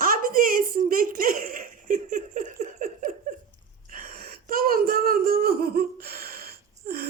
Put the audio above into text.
Abi de yesin, bekle. Tamam.